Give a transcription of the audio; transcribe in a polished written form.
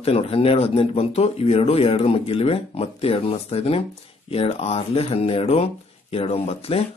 ಮತ್ತೆ ನೋಡಿ 12 18 ಬಂತು. ಇವೆರಡು ಎರಡರ ಮಗ್ಗಿಲಿವೆ. ಮತ್ತೆ ಎರಡು ಹಚ್ತಾ ಇದ್ದೀನಿ. 2 6 12, 2 9.